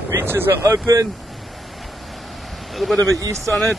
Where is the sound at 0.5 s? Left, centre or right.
Right.